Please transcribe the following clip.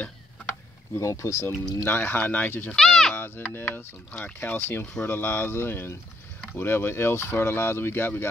We're gonna put some high nitrogen fertilizer in there, some high calcium fertilizer, and whatever else fertilizer we got. We got.